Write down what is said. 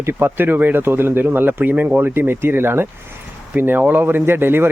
110 രൂപയുടെ തോതിലും തരും. നല്ല പ്രീമിയം ക്വാളിറ്റി മെറ്റീരിയലാണ്. പിന്നെ all over India delivery.